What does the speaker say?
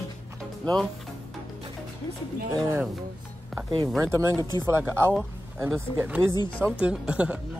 No? Damn. I can't rent a mango tree for like an hour and just get busy, something.